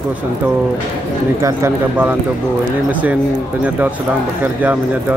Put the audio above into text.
Bagus untuk meningkatkan kekebalan tubuh. Ini mesin penyedot sedang bekerja menyedot.